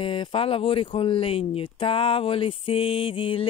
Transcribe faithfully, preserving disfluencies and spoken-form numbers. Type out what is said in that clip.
Fa lavori con legno, tavoli, sedie.